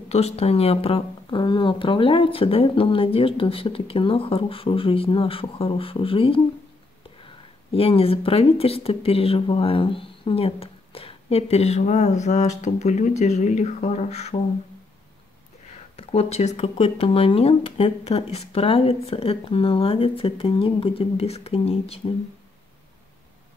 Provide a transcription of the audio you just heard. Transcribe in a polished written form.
То, что они оправляются, дает нам надежду все-таки на хорошую жизнь, нашу хорошую жизнь. Я не за правительство переживаю, нет. Я переживаю за, чтобы люди жили хорошо. Так вот, через какой-то момент это исправится, это наладится, это не будет бесконечным.